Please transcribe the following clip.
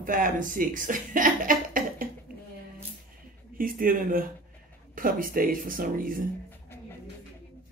5 and 6. Yeah. He's still in the puppy stage for some reason.